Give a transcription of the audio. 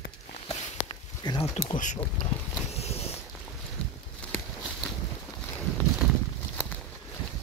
E l'altro qua sotto.